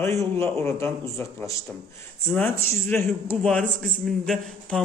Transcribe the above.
Yolla oradan uzaqlaşdım. Cinayət işi üzrə hüquqi varis qismində.